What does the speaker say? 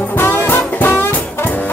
(no speech)